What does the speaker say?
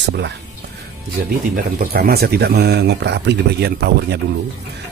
Sebelah. Jadi tindakan pertama saya tidak mengoprak-aprik di bagian powernya dulu.